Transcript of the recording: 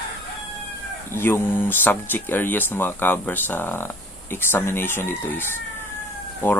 Yung subject areas na makakover sa examination dito is oral.